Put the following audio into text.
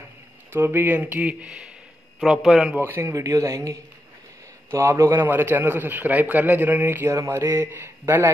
तो अभी इनकी proper unboxing videos आएंगी, तो आप लोगों ने हमारे चैनल को सब्सक्राइब कर लें जिन्होंने नहीं किया, और हमारे बेल।